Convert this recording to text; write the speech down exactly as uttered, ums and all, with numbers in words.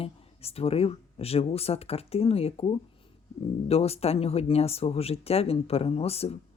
Створив живу сад-картину, яку до останнього дня свого життя він переносив.